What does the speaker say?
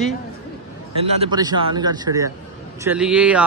इन्ना ते परेशान कर छड़िया। चलिए।